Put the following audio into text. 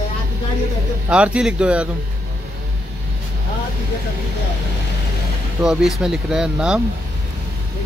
आरती लिख दो यार तुम। तो अभी इसमें लिख रहे हैं नाम।